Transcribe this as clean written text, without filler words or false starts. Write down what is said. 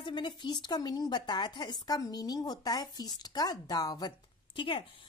मैंने फीस्ट का मीनिंग बताया था, इसका मीनिंग होता है फीस्ट का दावत, ठीक है।